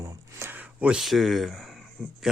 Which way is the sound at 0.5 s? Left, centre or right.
Right.